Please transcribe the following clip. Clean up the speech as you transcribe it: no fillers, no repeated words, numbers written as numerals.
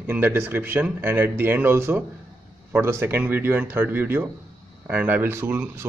in the description and at the end also for the second video and third video, and I will soon